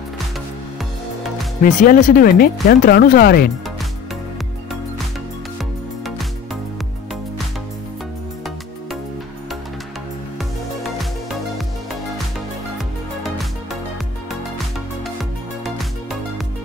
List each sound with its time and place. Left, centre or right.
1.6 s speech: centre
6.0 s music: centre
10.8 s music: centre
12.7 s music: centre
15.6 s music: centre